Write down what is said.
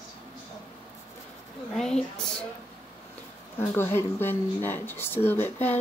Right. I'll go ahead and blend that just a little bit better.